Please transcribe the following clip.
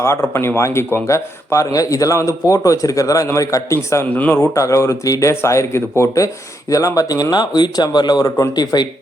Order பண்ணி வாங்கிக்கோங்க. பாருங்கள், இதெல்லாம் வந்து போட்டு வச்சிருக்கிறதெல்லாம் இந்த மாதிரி கட்டிங்ஸ் தான். இன்னும் ரூட் ஆகல, ஒரு 3 டேஸ் ஆயிருக்கு இது போட்டு. இதெல்லாம் பார்த்தீங்கன்னா உயிர் சேம்பரில் ஒரு 25.